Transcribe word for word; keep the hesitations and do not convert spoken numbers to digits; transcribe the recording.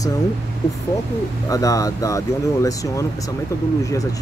O foco da, da, de onde eu leciono são metodologias.